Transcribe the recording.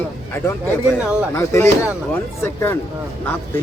I don't care. నాకు తెలియదు. One second, నాకు.